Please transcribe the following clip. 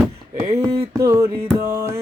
এই তো হৃদয়।